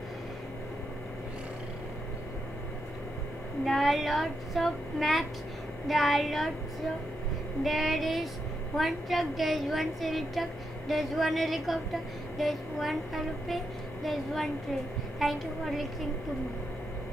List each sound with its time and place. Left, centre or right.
3.6 s a woman's voice: centre
7.6 s a woman's voice: centre